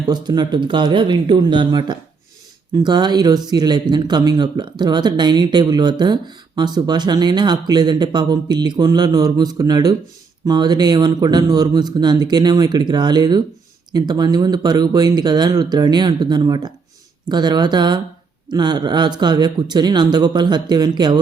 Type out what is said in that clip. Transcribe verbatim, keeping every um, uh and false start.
వస్తున్నట్టుంది కావ్య వింటూ ఉందన్నమాట. ఇంకా ఈరోజు సీరియల్ అయిపోయిందండి కమింగ్ అప్లో. తర్వాత డైనింగ్ టేబుల్ వద్ద మా సుభాష్ అన్నయ్యనే హక్కు లేదంటే పాపం పిల్లి కోనలో నోరు మూసుకున్నాడు. మా వదిన ఏమనుకుండా నోరు మూసుకుంది, అందుకేనేమో ఇక్కడికి రాలేదు, ఇంతమంది ముందు పరుగు పోయింది కదా అని రుద్రాణి అంటుందన్నమాట. ఇంకా తర్వాత నా రాజ్ కావ్య కూర్చొని నందగోపాల్ హత్య వెనుక ఎవరు